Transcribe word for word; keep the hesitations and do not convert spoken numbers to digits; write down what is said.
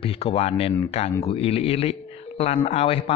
Kewanen kanggo ilik-ilik lan aweh.